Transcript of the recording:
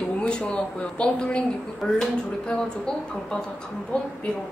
너무 시원하고요. 뻥 뚫린 기분. 얼른 조립해가지고 방바닥 한번 밀어.